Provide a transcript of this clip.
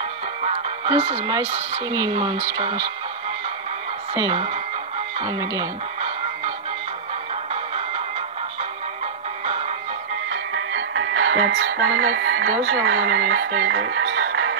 This is my Singing Monsters thing on the game. Those are one of my favorites.